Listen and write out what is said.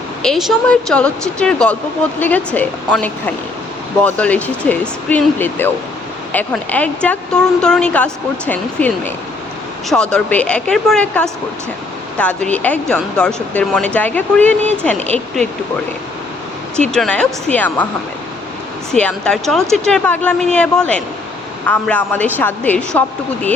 এই সময়ের চলচ্চিত্রের গল্প বদলে গেছে অনেকখানি, বদল এসেছে স্ক্রিনপ্লেতেও। এখন এক ঝাঁক তরুণ তরুণী কাজ করছেন ফিল্মে, সদর্পে একের পর এক কাজ করছেন। তাদেরই একজন দর্শকদের মনে জায়গা করিয়ে নিয়েছেন একটু একটু করে, চিত্রনায়ক সিয়াম আহমেদ। সিয়াম তার চলচ্চিত্রের পাগলামি নিয়ে বলেন, আমরা আমাদের সাধ্যের সবটুকু দিয়ে।